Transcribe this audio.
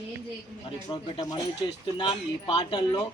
మరి ప్రభుపేట మనవి చేస్తున్నాం. ఈ పాటల్లో.